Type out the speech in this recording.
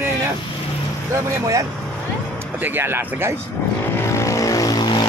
Yan, yan. Try mu na mu yan. Pati kaya lasa, guys.